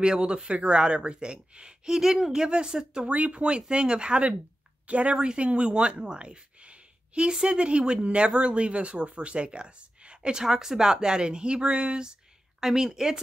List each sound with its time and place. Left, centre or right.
0.0 s speech: right
1.9 s speech: centre
3.1 s speech: right
5.1 s speech: right